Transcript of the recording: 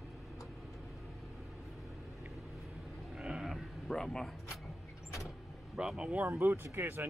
Brought my warm boots in case I